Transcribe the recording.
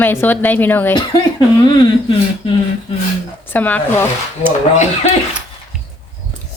ไม่สดได้พี่น้องเอ้ย สมัครบ่ ง่วงนอน